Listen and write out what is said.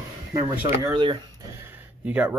Remember I showed you earlier, you got